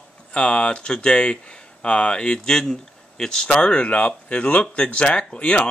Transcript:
Today, it didn't. It started up. It looked exactly, you know,